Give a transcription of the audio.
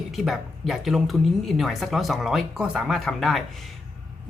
ที่แบบอยากจะลงทุนนิดหน่อยสัก100-200ก็สามารถทำได้